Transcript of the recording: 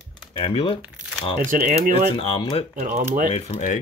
Amulet? It's an amulet. It's an omelet. An omelet. Made from eggs.